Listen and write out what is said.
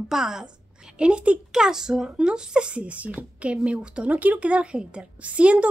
Trompadas. En este caso, no sé si decir que me gustó, no quiero quedar hater. Siento